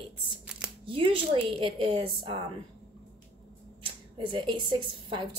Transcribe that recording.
Usually it is, is it 8652?